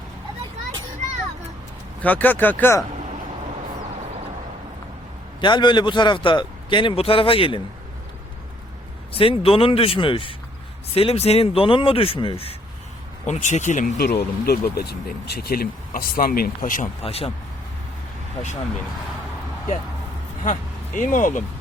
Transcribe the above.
Kaka kaka. Gel böyle bu tarafta. Gelin bu tarafa gelin. Senin donun düşmüş. Selim, senin donun mu düşmüş? Onu çekelim. Dur oğlum, dur babacığım benim. Çekelim. Aslan benim. Paşam paşam. Paşam benim. Gel. Hah, iyi mi oğlum?